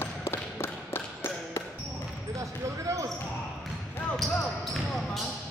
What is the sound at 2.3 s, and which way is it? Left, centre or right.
Basketball bounce, right.